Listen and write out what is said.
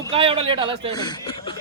काय एवढा लेट आलास त्यासाठी?